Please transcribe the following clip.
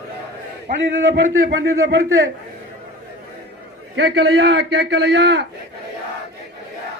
பணி நிரந்தரப்படுத்து, பணி நிரந்தரப்படுத்து. கேட்கலையா, கேட்கலையா?